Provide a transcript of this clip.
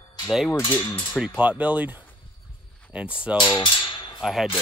They were getting pretty pot-bellied, and so I had to